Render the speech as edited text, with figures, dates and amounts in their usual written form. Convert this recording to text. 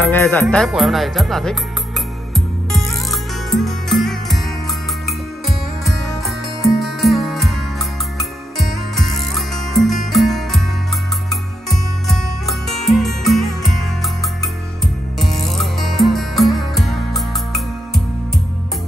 Nghe giải tép của em này rất là thích.